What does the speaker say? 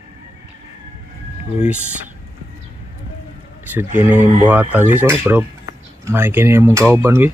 Guys. Lisod kini buhata, guys, oh, pero may kini imong kauban, guys.